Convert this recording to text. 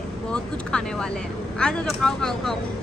बहुत कुछ खाने वाले हैं। आ जाओ, खाओ खाओ खाओ।